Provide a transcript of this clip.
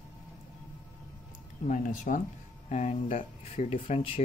Minus 1, and if you differentiate